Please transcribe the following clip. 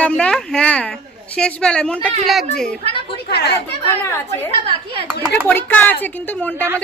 আমরা হ্যাঁ শেষ বেলায় মনটা কি লাগছে? দুটো পরীক্ষা আছে কিন্তু মনটা আমাদের।